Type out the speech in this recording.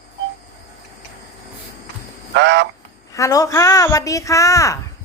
ครับ ฮัลโหลค่ะ สวัสดีค่ะ